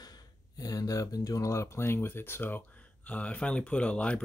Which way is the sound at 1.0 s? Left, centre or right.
Left.